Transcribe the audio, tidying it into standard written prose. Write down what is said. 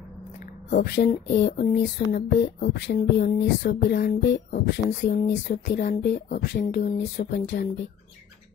Option A 1990, option B 1992, option C 1993, option D 1995।